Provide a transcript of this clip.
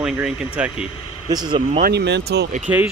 Bowling Green, Kentucky. This is a monumental occasion.